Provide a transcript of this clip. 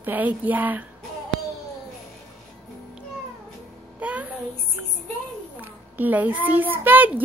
Sveglia. Lei si sveglia. Lei si sveglia.